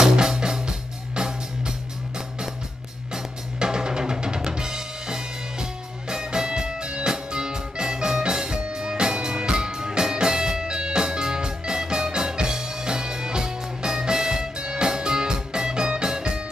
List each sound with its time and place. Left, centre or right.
0.0 s music: centre